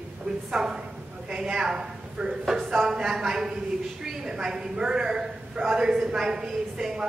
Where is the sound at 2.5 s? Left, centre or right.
Centre.